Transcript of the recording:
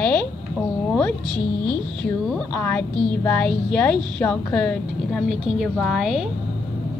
YOGURTY, yogurt. इधर हम लिखेंगे Y।